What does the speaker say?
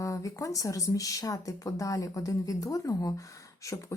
Віконця розміщати подалі один від одного, щоб